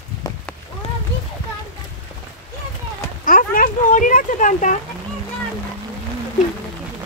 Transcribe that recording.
आफ्नो आफ्नो ओढिरहेको छ त अन्त।